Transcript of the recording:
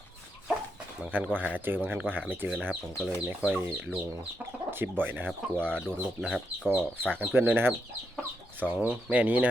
บางท่านก็หาเจอบางท่านก็หาไม่เจอนะครับ ผมก็เลยไม่ค่อยลงคลิปบ่อยนะครับ กลัวโดนลบนะครับ ก็ฝากเพื่อนๆด้วยนะครับ สองแม่นี้นะ